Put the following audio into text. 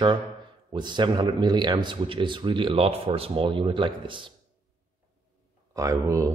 With 700 milliamps, which is really a lot for a small unit like this. I will